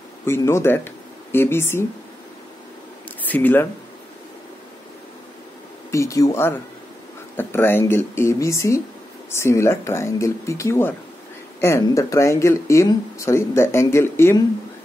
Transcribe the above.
We know that ABC similar PQR, the triangle ABC similar triangle PQR, and the triangle M, sorry, the angle M.